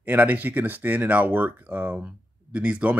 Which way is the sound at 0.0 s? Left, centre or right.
Right.